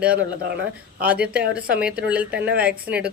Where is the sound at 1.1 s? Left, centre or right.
Centre.